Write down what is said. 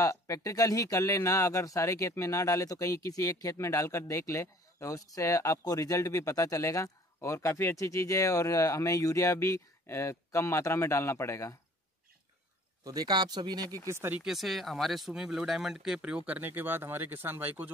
Practical ही कर लेना, अगर सारे खेत में ना डाले तो कहीं किसी एक खेत में डालकर देख ले, तो उससे आपको रिजल्ट भी पता चलेगा और काफ़ी अच्छी चीज़ है। और हमें यूरिया भी कम मात्रा में डालना पड़ेगा। तो देखा आप सभी ने कि किस तरीके से हमारे सुमी ब्लू डायमंड के प्रयोग करने के बाद हमारे किसान भाई को जो।